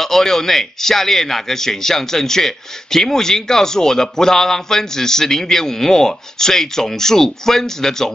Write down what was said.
26内，下列哪个选项正确？题目已经告诉我的，葡萄糖分子是0.5摩尔，所以总数分子的总。